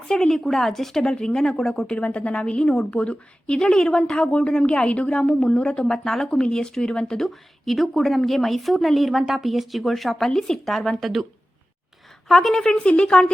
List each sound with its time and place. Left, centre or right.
0.1 s speech: centre
2.0 s a woman's voice: left; by 11.3 s centre
12.3 s a woman's voice: centre